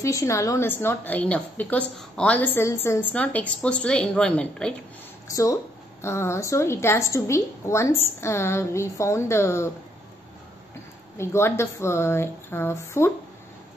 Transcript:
Diffusion alone is not enough because all the cells not exposed to the environment, right? So it has to be once we got the food.